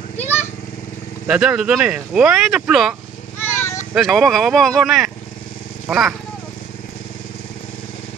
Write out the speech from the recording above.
Jajal dudune. Woi, ceblok. Wis gak apa-apa, engko nek. Ora.